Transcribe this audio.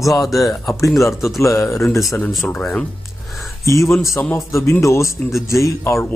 புகாத அப்படிங்கிற அர்த்தத்தில் ரெண்டு சென்டென்ஸ் சொல்கிறேன். Even some of the windows in the jail are